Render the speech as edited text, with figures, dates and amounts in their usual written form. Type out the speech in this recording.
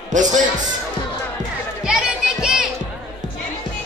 Let's dance. Gyerünk, Niki!